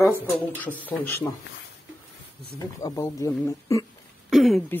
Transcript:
Гораздо лучше слышно. Звук обалденный. Без